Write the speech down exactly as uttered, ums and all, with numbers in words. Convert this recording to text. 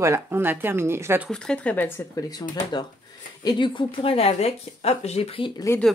Voilà, on a terminé. Je la trouve très très belle cette collection, j'adore. Et du coup, pour aller avec, hop, j'ai pris les deux.